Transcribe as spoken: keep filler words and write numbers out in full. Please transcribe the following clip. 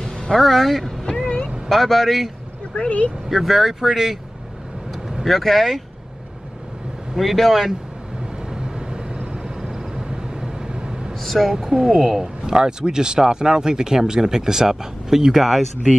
All right. All right. Bye, buddy. You're pretty. You're very pretty. You okay? What are you doing? So cool. All right, so we just stopped, and I don't think the camera's gonna pick this up, but you guys, the